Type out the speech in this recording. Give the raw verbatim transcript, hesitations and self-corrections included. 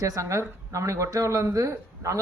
சங்கர். நம்ம இன்னைக்கு ஒற்றையூர்லேருந்து நான்கு.